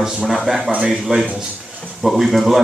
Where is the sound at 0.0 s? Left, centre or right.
Centre.